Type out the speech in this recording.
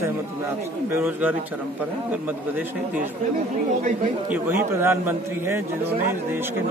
सहमत हूं मैं आपसे। बेरोजगारी चरम पर है और मध्य प्रदेश नहीं, देश भर में। ये वही प्रधानमंत्री हैं जिन्होंने इस देश के।